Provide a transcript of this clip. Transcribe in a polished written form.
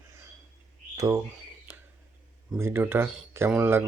তো ভিডিওটা কেমন লাগলো?